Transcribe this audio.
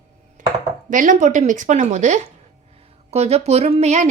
வெல்லம் போட்டு மிக்ஸ் பண்ணும்போது கொஞ்சம் பொறுமையாக.